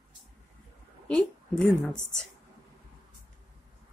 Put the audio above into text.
И 12.